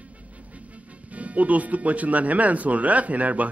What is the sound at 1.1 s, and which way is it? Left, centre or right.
A man's voice, right.